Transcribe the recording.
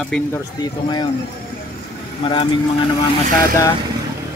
Vendors dito ngayon. Maraming mga namamasada.